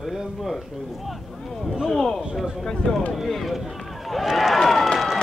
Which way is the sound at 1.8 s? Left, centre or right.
Centre.